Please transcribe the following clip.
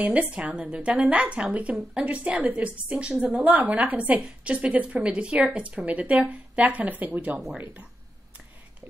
In this town than they're done in that town, we can understand that there's distinctions in the law. And we're not going to say just because it's permitted here, it's permitted there. That kind of thing we don't worry about. Okay.